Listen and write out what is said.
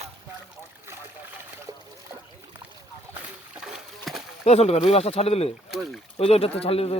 রুই মাছটা ছাড়ি দিলে, ওই যে ওইটা তো ছাড়লি।